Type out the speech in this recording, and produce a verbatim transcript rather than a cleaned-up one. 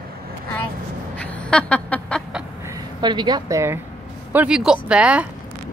Hi. What have you got there? What have you got there?